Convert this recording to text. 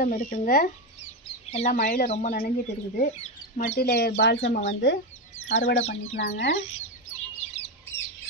இருக்குங்க. எல்லாம் மழையில் ரொம்ப நனைஞ்சிட்டு இருக்குது. மல்டி லேயர் பால்சமை வந்து அறுவடை பண்ணிக்கலாங்க.